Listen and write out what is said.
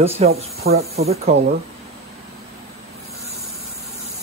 This helps prep for the color.